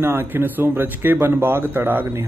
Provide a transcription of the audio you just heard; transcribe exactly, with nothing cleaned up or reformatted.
आंखिन सो ब्रज के बन बाग तड़ाग।